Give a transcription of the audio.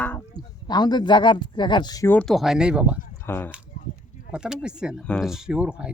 আমাদের জায়গার শিওর তো হয় নাই বাবা। হ্যাঁ। কথাটা বুঝছেন? আমাদের শিওর হয়।